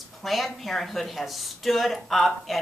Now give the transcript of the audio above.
Planned Parenthood has stood up and